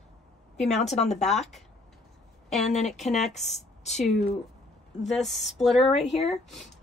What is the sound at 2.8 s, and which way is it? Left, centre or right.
Speech, centre.